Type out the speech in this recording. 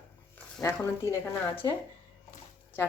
এখনও তিল এখানে আছে।